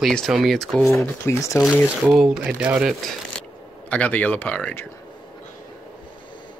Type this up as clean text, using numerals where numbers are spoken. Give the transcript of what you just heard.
Please tell me it's gold. Please tell me it's gold. I doubt it. I got the yellow Power Ranger.